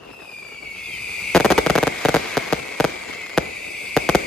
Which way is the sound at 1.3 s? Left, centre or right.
Centre.